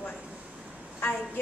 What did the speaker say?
Wife. I.